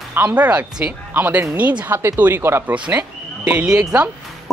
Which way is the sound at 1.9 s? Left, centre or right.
Right.